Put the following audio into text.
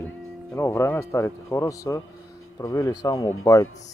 Едно време старите хора са правили само байц.